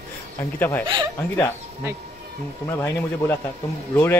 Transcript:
अंकिता भाई, अंकिता, तुम्हारे भाई ने मुझे बोला था तुम रो रहे।